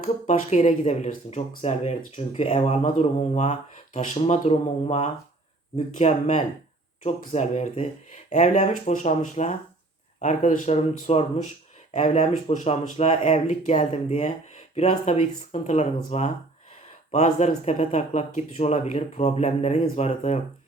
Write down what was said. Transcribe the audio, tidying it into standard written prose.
Bırakıp başka yere gidebilirsin. Çok güzel verdi çünkü ev alma durumun var, taşınma durumun var. Mükemmel. Çok güzel verdi. Evlenmiş boşanmışlar. Arkadaşlarım sormuş. Evlenmiş boşanmışlar. Evlilik geldim diye. Biraz tabii ki sıkıntılarınız var. Bazılarınız tepe taklak gitmiş olabilir. Problemleriniz vardı.